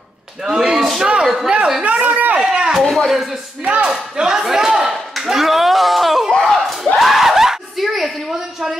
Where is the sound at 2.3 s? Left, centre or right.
Right.